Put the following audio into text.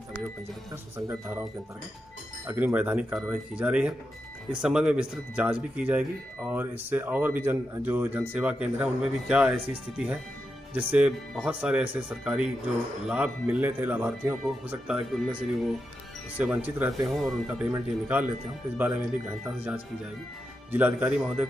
अभियोग पंजीकृत कर सुसंगत धाराओं के अंतर्गत अग्रिम वैधानिक कार्रवाई की जा रही है। इस संबंध में विस्तृत जांच भी की जाएगी और इससे और भी जो जनसेवा केंद्र है उनमें भी क्या ऐसी स्थिति है जिससे बहुत सारे ऐसे सरकारी जो लाभ मिलने थे लाभार्थियों को, हो सकता है कि उनमें से भी वो उससे वंचित रहते हों और उनका पेमेंट ये निकाल लेते हों। तो इस बारे में भी गहनता से जांच की जाएगी। जिलाधिकारी महोदय।